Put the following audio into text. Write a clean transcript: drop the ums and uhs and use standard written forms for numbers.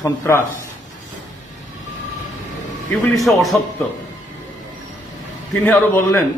সন্ত্রাস, এগুলি সব অসত্য। তিনি আরো বললেন।